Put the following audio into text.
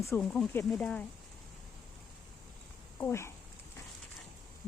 สูงคงเก็บไม่ได้ โอ้ย